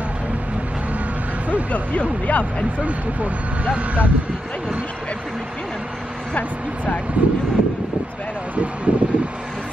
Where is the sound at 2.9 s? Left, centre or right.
Right.